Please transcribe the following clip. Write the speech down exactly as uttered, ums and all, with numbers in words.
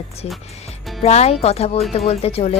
যাচ্ছি। প্রায় কথা বলতে বলতে চলে।